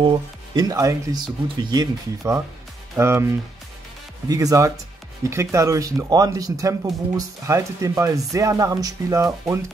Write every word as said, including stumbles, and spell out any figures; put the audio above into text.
In eigentlich so gut wie jedem FIFA. Ähm, wie gesagt, ihr kriegt dadurch einen ordentlichen Tempo-Boost, haltet den Ball sehr nah am Spieler und